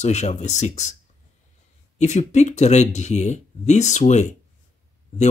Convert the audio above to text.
So you shall have a 6. If you picked red here, this way, the